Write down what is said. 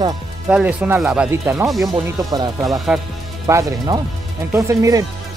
A darles una lavadita, ¿no? Bien bonito para trabajar padre, ¿no? Entonces, miren.